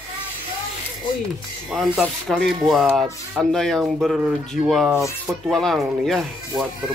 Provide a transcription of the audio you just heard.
Wih, mantap sekali buat Anda yang berjiwa petualang nih ya, buat.